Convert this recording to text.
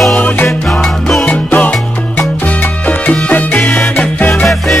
Oye, Canuto, te tienes que decir.